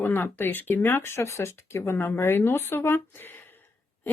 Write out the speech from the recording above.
Вона трішки м'якша, все ж таки вона мериносова.